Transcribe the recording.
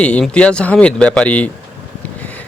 Imtiaz Hamid Bepari.